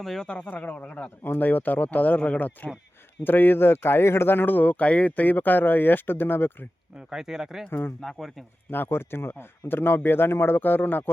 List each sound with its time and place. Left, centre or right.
0.0 s speech: centre
0.3 s speech: centre
0.5 s speech: left
1.2 s speech: left
7.1 s speech: centre
7.7 s a man's voice: left
8.0 s speech: centre
8.7 s a man's voice: left